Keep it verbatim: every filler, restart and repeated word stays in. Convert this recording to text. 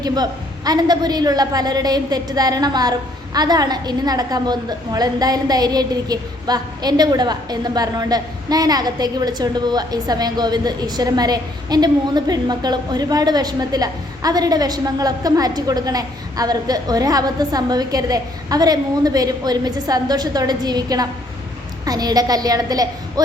ക്കുമ്പോൾ അനന്തപുരിയിലുള്ള പലരുടെയും തെറ്റിദ്ധാരണ മാറും. അതാണ് ഇനി നടക്കാൻ പോകുന്നത്. മോളെന്തായാലും ധൈര്യമായിട്ടിരിക്കെ, വാ എന്റെ കൂടെ വാ എന്നും പറഞ്ഞുകൊണ്ട് നയനകത്തേക്ക് വിളിച്ചുകൊണ്ട് പോവുക. ഈ സമയം ഗോവിന്ദ്, ഈശ്വരന്മാരെ, എന്റെ മൂന്ന് പെൺമക്കളും ഒരുപാട് വിഷമത്തിലാണ്. അവരുടെ വിഷമങ്ങളൊക്കെ മാറ്റി കൊടുക്കണേ. അവർക്ക് ഒരാപത്ത് സംഭവിക്കരുതേ. അവരെ മൂന്ന് പേരും ഒരുമിച്ച് സന്തോഷത്തോടെ ജീവിക്കണം. അനിയുടെ കല്യാണത്തിലെ.